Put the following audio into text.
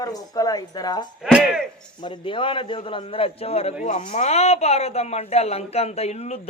ఒక్కలా ఇద్దరా? మరి దేవాన దేవతలందరూ వచ్చే వరకు అమ్మా పార్వతమ్మ అంటే ఆ లంక అంతా ఇల్లు.